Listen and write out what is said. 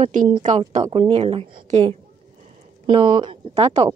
Ti nkaus tom kuv niam lawm ces no tab tom.